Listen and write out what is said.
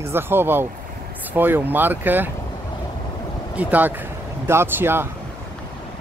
Zachował swoją markę i tak Dacia.